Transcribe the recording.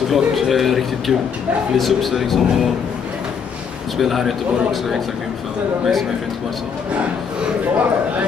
Såklart riktigt kul att visa upp sig liksom och spela här i Göteborg också är extra kul för mig som är från Göteborg. Så.